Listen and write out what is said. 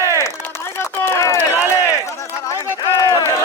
నాయకత్వం.